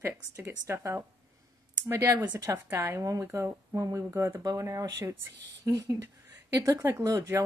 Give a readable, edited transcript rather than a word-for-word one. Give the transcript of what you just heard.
Picks to get stuff out. My dad was a tough guy, and when we would go to the bow and arrow shoots, he'd look like little Joe.